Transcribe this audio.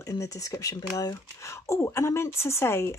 In the description below. Oh, and I meant to say,